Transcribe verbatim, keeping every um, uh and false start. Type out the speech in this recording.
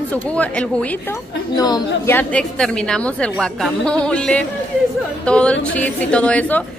Su jugo, el juguito. No, ya exterminamos el guacamole, todo el chips y todo eso.